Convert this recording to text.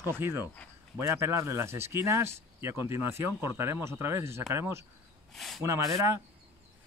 Cogido. Voy a pelarle las esquinas y a continuación cortaremos otra vez y sacaremos una madera.